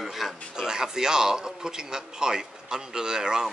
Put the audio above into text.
Hand. And they have the art of putting that pipe under their arm.